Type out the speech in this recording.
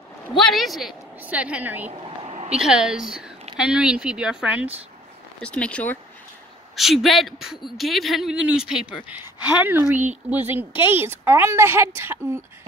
What is it? Said Henry. Because Henry and Phoebe are friends, just to make sure. She gave Henry the newspaper. Henry was engaged on the head.